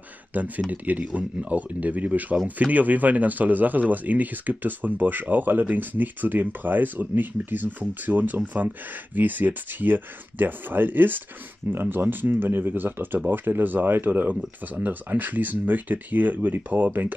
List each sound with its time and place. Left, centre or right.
0.3 s speech: right